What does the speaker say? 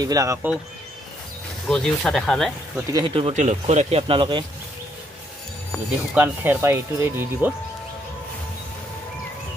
এইবিলাক আকৌ গজি উঠা দেখা যায়। গতিকে সেইটোৰ প্ৰতি লক্ষ্য ৰাখি আপোনালোকে যদি শুকান খেৰ পায়, এইটোৰে দি দিব।